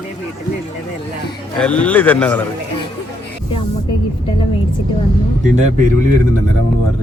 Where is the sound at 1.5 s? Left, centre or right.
Centre.